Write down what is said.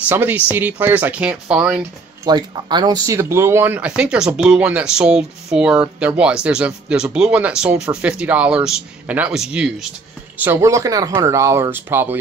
Some of these CD players I can't find. Like, I don't see the blue one. I think there's a blue one that sold for, there's a blue one that sold for $50, and that was used. So we're looking at $100 probably.